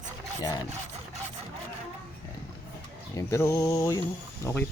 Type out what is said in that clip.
Yan. Yan. Yan, pero yun, okay.